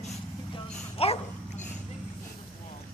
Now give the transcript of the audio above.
He goes from the sticks to the wall.